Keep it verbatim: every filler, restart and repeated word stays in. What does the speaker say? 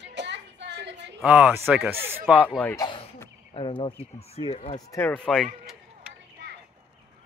Oh, it's like a spotlight. I don't know if you can see it. That's terrifying.